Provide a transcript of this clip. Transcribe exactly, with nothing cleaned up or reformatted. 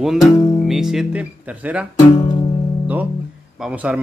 Segunda, mi siete, tercera, do. Vamos a armar.